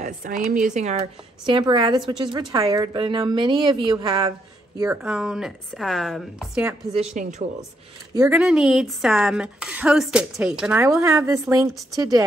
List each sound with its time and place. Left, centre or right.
0.4 s a woman's voice: right; by 7.0 s centre
7.0 s speech: right
8.2 s a woman's voice: centre